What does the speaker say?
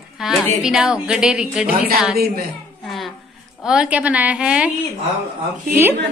हाँ पिनाओ गडेरी गडेरी साग। हाँ और क्या बनाया है? खीर।